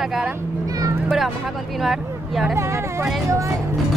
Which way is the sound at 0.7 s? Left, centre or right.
Right.